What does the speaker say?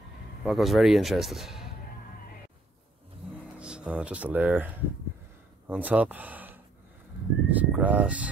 Rocco's very interested. So just a layer on top, some grass.